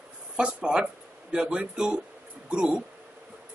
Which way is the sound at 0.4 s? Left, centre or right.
Centre.